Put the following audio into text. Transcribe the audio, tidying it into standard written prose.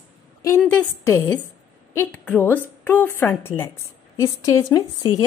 In this stage, it grows two front legs. इस stage में, see here.